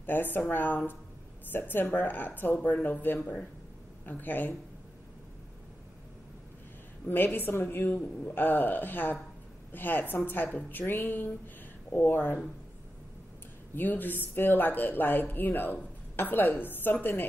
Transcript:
That's around September, October, November. Okay. Maybe some of you have had some type of dream, or you just feel like, you know, I feel like something that